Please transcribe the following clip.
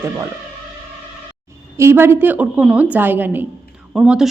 বলো। এই বাড়িতে ওর কোনো জায়গা নেই। ওর মতো।